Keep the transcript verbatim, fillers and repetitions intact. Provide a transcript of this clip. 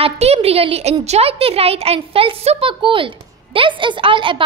Our team really enjoyed the ride and felt super cool. This is all about.